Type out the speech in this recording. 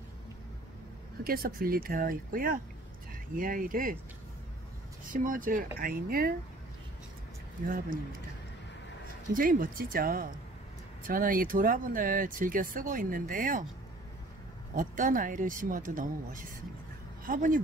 흙에서 분리되어 있고요. 자, 이 아이를 심어줄 아이는 이 화분입니다. 굉장히 멋지죠? 저는 이 돌화분을 즐겨 쓰고 있는데요. 어떤 아이를 심어도 너무 멋있습니다. 화분이